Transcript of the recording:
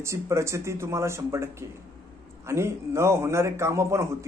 त्याची प्रचिती तुम्हाला 100% येईल आणि न होणारे कामं पण होतील.